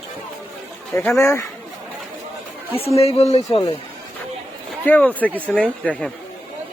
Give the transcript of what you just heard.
এখানে কিছু নেই বললেই চলে। কে বলছে কিছু নেই? দেখেন।